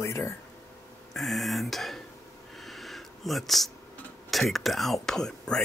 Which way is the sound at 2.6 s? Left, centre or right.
Centre.